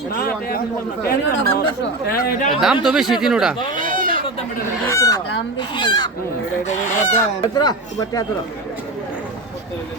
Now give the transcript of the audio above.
দাম তো বেশি তিনোটা। দাম বেশি। তোমার।